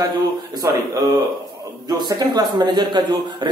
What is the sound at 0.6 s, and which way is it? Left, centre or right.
Speech, right.